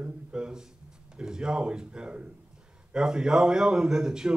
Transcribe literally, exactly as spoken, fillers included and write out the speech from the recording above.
Because it is Yahweh's pattern. After Yahweh Elohim led the children